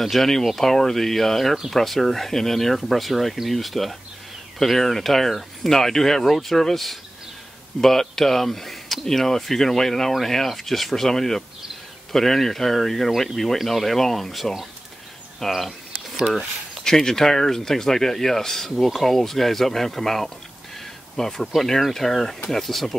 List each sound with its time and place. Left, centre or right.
0.0 s speech: centre